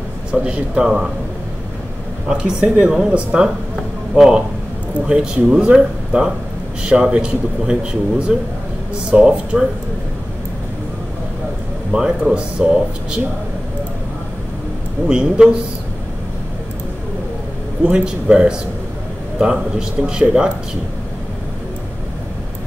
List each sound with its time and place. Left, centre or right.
0.3 s a man's voice: centre
2.2 s a man's voice: centre
4.1 s a man's voice: centre
12.2 s a man's voice: centre
15.0 s a man's voice: centre
17.9 s a man's voice: centre